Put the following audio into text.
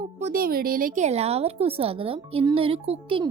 പുതിയ വീഡിയോയിലേക്ക് എല്ലാവർക്കും സ്വാഗതം. ഇന്നൊരു കുക്കിംഗ്